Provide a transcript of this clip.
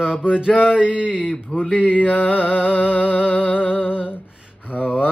সব যাই ভুলিয়া। হাওয়া।